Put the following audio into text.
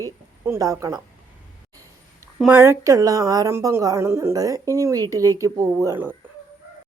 ഉണ്ടാക്കണം. മഴയ്ക്കുള്ള ആരംഭം കാണുന്നുണ്ട്. ഇനി വീട്ടിലേക്ക് പോവുകയാണ്.